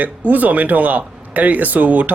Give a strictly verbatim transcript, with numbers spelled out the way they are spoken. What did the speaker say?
ဦးဇော်မင်းထွန်းကအဲ့ဒီအဆိုကို